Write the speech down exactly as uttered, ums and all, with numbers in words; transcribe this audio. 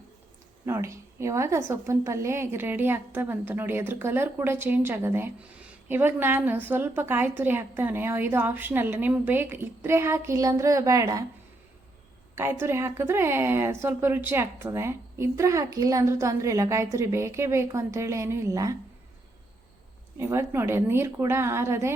ನೋಡಿ, ಇವಾಗ ಸೊಪ್ಪಿನ ಪಲ್ಯ ಈಗ ರೆಡಿ ಆಗ್ತಾ ಬಂತು ನೋಡಿ. ಅದ್ರ ಕಲರ್ ಕೂಡ ಚೇಂಜ್ ಆಗದೆ. ಇವಾಗ ನಾನು ಸ್ವಲ್ಪ ಕಾಯಿ ತುರಿ ಹಾಕ್ತೇನೆ. ಇದು ಆಪ್ಷನಲ್, ನಿಮ್ಗೆ ಬೇಕು ಇದ್ದರೆ ಹಾಕಿ, ಇಲ್ಲಾಂದ್ರೆ ಬೇಡ. ಕಾಯಿ ತುರಿ ಹಾಕಿದ್ರೆ ಸ್ವಲ್ಪ ರುಚಿ ಆಗ್ತದೆ. ಇದ್ರೆ ಹಾಕಿ, ಇಲ್ಲಾಂದ್ರೆ ತೊಂದರೆ ಇಲ್ಲ. ಕಾಯಿ ತುರಿ ಬೇಕೇ ಬೇಕು ಅಂತೇಳಿ ಏನೂ ಇಲ್ಲ. ಇವಾಗ ನೋಡಿ, ಅದು ನೀರು ಕೂಡ ಆರದೆ.